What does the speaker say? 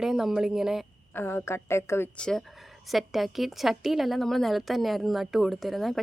നമ്മളിങ്ങനെ കട്ടയൊക്കെ വെച്ച് സെറ്റാക്കി, ചട്ടിയിലല്ല, നമ്മൾ നിലത്ത് തന്നെയായിരുന്നു നട്ടു കൊടുത്തിരുന്നത്.